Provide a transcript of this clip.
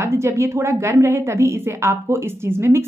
जब ये थोड़ा गर्म रहे तभी इसे आपको इस चीज में मिक्स।